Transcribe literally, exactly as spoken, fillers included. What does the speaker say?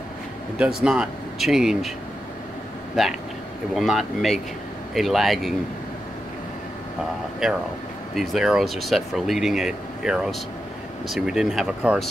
It does not change that. It will not make a lagging uh, arrow. These arrows are set for leading arrows. You see, we didn't have a car.